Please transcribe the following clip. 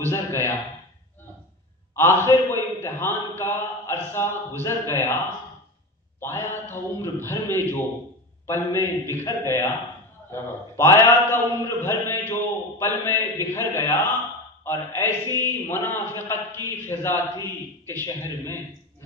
गुजर गया। आखिर वो इम्तिहान का अरसा गुजर गया। पाया था उम्र भर में जो पल में बिखर गया। पाया था उम्र भर में जो पल में बिखर गया। और ऐसी मुनाफिकत की फिजा थी कि शहर में।